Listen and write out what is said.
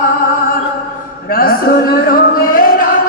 রসুল রঙে।